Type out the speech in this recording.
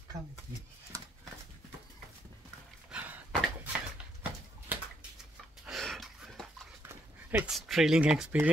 Come with me. It's thrilling experience.